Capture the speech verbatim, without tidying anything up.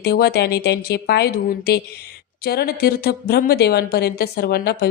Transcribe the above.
तेव्हा त्याने त्यांचे पाय धुवून ते चरणतीर्थ ब्रह्मदेवापर्यंत सर्वांना.